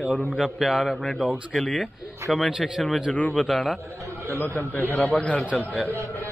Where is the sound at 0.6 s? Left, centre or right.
Centre.